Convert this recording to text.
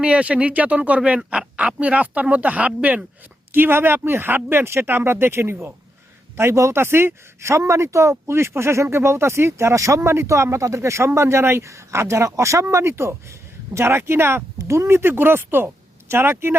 নিয়ে এসে নির্যাতন করবেন আর আপনি রাস্তার মধ্যে হাঁটবেন, কিভাবে আপনি হাঁটবেন সেটা আমরা দেখে নিব। তাই বলতাছি, সম্মানিত পুলিশ প্রশাসনকে বলতাছি, যারা সম্মানিত আমরা তাদেরকে সম্মান জানাই, আর যারা অসম্মানিত, যারা কিনা দুর্নীতিগ্রস্ত, যারা কিনা